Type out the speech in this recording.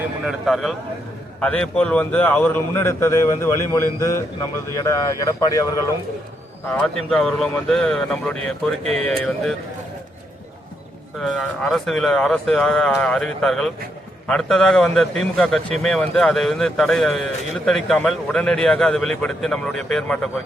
முன்னெடுத்தார்கள். அதே போல் வந்து அவர்கள் முன்னெடுத்ததை வந்து வழிமொழிந்து நமது எடப்பாடி அவர்களும் அதிமுக அவர்களும் வந்து நம்மளுடைய கோரிக்கையை வந்து அரசு அறிவித்தார்கள். அடுத்ததாக வந்த திமுக கட்சியுமே வந்து அதை வந்து இழுத்தடிக்காமல் உடனடியாக அதை வெளிப்படுத்தி நம்மளுடைய பெயர் மாற்ற கோரிக்கை.